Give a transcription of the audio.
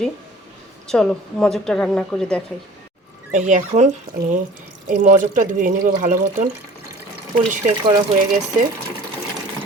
চলো মজকটা রান্না করে দেখাই। এই এখন আমি এই মজকটা ধুয়ে নিব ভালো মতন, পরিষ্কার করা হয়ে গেছে।